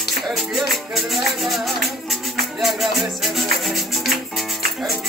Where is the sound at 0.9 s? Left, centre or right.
Centre.